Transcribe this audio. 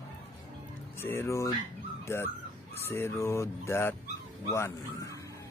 0.0.1.